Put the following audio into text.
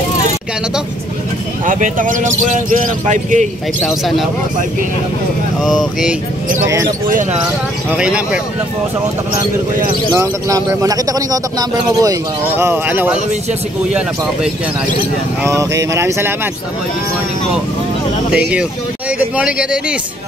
Magkano to? Benta ko na lang po yan, kuya, ng 5K. 5,000, no? Opo, 5K na lang po. Okay. May bakuna po yan, ha. Okay, number. Lang po ako sa contact number, kuya. No, contact number mo. Nakita ko na yung contact number mo, boy. Oh, ano? Follow siya si kuya, napakabait yan, idol yan. Okay, maraming salamat. Boy, good morning po. Thank you. Okay, good morning kay Dennis.